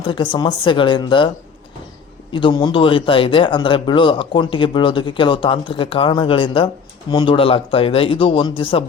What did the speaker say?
ತಾಂತ್ರಿಕ ಸಮಸ್ಯೆಗಳಿಂದ ಇದು ಮುಂದುವರಿತಾ ಇದೆ. ಅಂದರೆ ಅಕೌಂಟಿಗೆ ಬೀಳೋದಕ್ಕೆ ಕೆಲವು ತಾಂತ್ರಿಕ ಕಾರಣಗಳಿಂದ ಮುಂದೂಡಲಾಗ್ತಾ ಇದೆ. ಇದು ಒಂದು ದಿವಸ.